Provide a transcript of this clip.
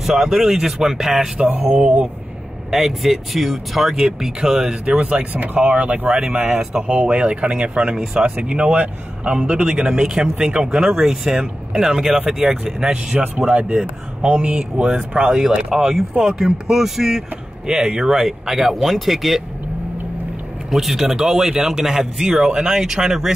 So I literally just went past the whole exit to Target because there was like some car like riding my ass the whole way, like cutting in front of me. So I said, you know what? I'm literally gonna make him think I'm gonna race him, and then I'm gonna get off at the exit. And that's just what I did. Homie was probably like, oh, you fucking pussy. Yeah, you're right. I got one ticket, which is gonna go away. Then I'm gonna have zero, and I ain't trying to risk.